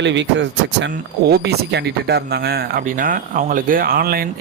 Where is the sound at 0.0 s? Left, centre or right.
Right.